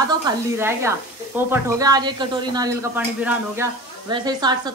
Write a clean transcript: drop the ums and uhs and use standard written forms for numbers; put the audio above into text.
तो खाली रह गया, पोपट हो गया। आज एक कटोरी नारियल का पानी वीरान हो गया। वैसे ही 60।